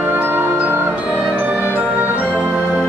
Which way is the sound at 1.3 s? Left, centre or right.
Right.